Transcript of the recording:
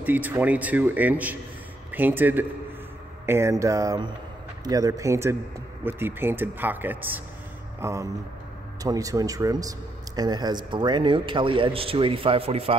The 22-inch painted, and yeah, they're painted with the painted pockets, 22-inch rims, and it has brand new Kelly Edge 285 45.